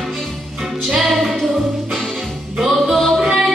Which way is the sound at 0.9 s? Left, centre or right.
Centre.